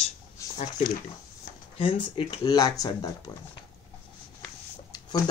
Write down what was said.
activity. Hence it lacks at that point. For